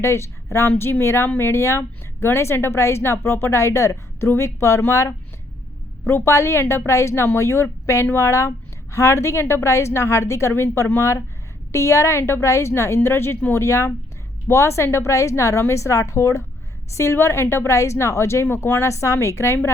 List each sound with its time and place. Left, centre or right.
0.0 s a woman's voice: left
6.1 s a woman's voice: left
16.9 s a woman's voice: left